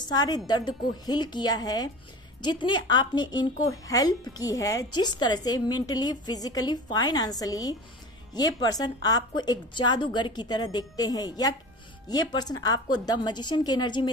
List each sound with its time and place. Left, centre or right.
0.1 s a woman's voice: centre